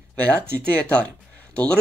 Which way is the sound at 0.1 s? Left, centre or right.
Left.